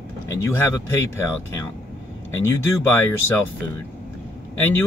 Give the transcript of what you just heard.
and you have a PayPal account and you do buy yourself food and you